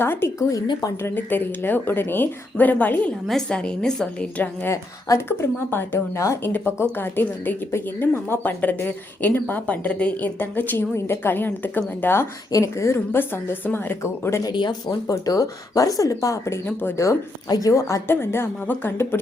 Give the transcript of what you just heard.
கார்த்திக்கும் என்ன பண்ணுறேன்னு தெரியல. உடனே வேற வழி இல்லாமல் சரின்னு சொல்லிடுறாங்க. அதுக்கப்புறமா பார்த்தோன்னா இந்த பக்கம் கார்த்தி வந்து இப்போ என்ன மாமா பண்ணுறது, என்னப்பா பண்ணுறது, என் தங்கச்சியும் இந்த கல்யாணத்துக்கு வந்தால் எனக்கு ரொம்ப சந்தோஷமாக இருக்கும், உடனடியாக ஃபோன் போட்டு வர சொல்லுப்பா அப்படின்னு போதும், ஐயோ அத்தை வந்து அம்மாவை கண்டுபிடிச்சி.